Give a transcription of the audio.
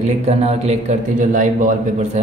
Click करना और click करते ही जो लाइव वॉलपेपर्स है।